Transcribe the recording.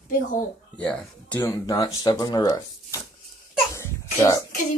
Big hole. Yeah, do not step on the rug. Because.